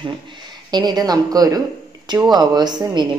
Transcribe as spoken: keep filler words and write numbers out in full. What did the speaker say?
ഇനി ഇത് നമുക്കൊരു two hours minimum.